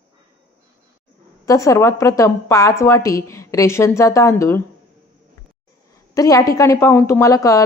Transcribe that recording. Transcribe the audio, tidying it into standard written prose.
तर सर्वात प्रथम 5 वाटी रेशनचा तांदूळ. तर या ठिकाणी पाहून तुम्हाला कळालं.